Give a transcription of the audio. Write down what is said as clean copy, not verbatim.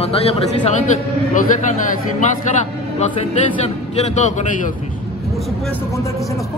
Pantalla precisamente los dejan sin máscara, los sentencian, quieren todo con ellos, Fish. Por supuesto, contra que se nos